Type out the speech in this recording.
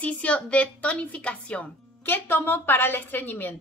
Ejercicio de tonificación. ¿Qué tomo para el estreñimiento?